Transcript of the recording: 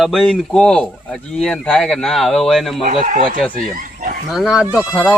દબાઈને કો હજી એમ થાય કે ના હવે હોય ને મગજ પહોંચે છે એમ. ના ના, આજ તો ખરા.